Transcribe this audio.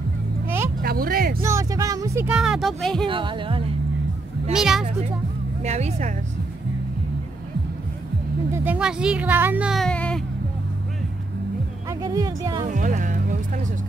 ¿Eh? ¿Te aburres? No, estoy con la música a tope. Ah, vale, vale. Me avisas, Mira, escucha. ¿Eh? Me avisas. Me entretengo así grabando. Ah, qué divertida la Oh, mola, me gustan esos.